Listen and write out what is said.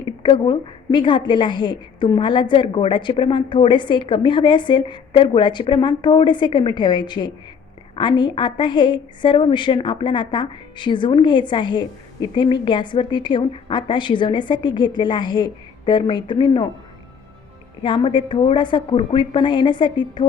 इतकं गूळ मी घातलेलं आहे. तुम्हाला जर गोडाचे प्रमाण थोडेसे कमी हवे असेल तर गुळाचे प्रमाण थोडेसे कमी ठेवायचे. आणि आता हे सर्व मिश्रण आपल्याला आता शिजवून घ्यायचं आहे. इथे मी गॅसवरती ठेवून आता शिजवण्यासाठी घेतलेलं आहे. तर मैत्रिणींनो, ह्यामध्ये थोडासा कुरकुरीतपणा येण्यासाठी.